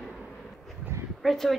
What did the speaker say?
Right, so I